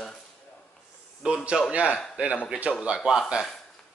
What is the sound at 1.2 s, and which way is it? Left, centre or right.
A man's voice, centre.